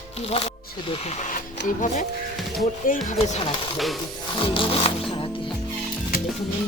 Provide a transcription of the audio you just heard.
কীভাবে সে দেখুন, এইভাবে থোড় এইভাবে ছাড়াতে হয়, এইভাবে থোড় ছাড়াতে হয়। দেখুন।